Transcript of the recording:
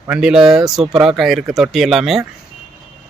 வண்டியில் சூப்பராக இருக்குது தொட்டி எல்லாமே.